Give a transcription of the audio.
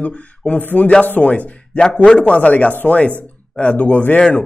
Como fundo de ações. De acordo com as alegações do governo,